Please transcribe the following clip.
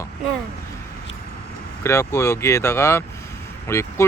네. 그래갖고 여기에다가 우리 꿀.